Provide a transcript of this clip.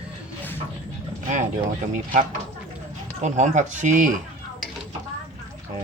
เดี๋ยวจะมีผัก ต้นหอมผักชี